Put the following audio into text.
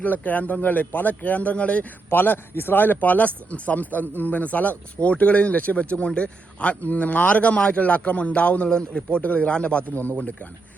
കേന്ദ്രങ്ങളെ, പല കേന്ദ്രങ്ങളെ, പല ഇസ്രായേലിലെ പല പിന്നെ സ്ഥല സ്പോട്ടുകളെയും ലക്ഷ്യം വെച്ചുകൊണ്ട് മാരകമായിട്ടുള്ള അക്രമം ഉണ്ടാവുന്നുള്ള റിപ്പോർട്ടുകൾ ഇറാന്റെ ഭാഗത്ത് നിന്ന് വന്നുകൊണ്ടിരിക്കുകയാണ്.